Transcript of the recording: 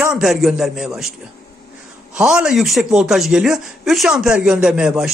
Amper göndermeye başlıyor. Hala yüksek voltaj geliyor. 3 amper göndermeye başlıyor.